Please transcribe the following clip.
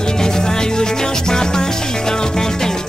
Os meus papás ficaram contentes.